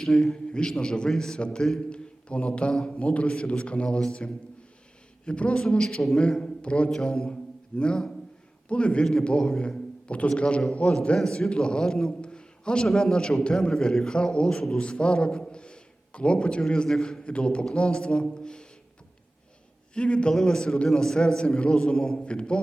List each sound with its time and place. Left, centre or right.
0.0 s a man's voice: centre
6.9 s a man's voice: centre
19.9 s a man's voice: centre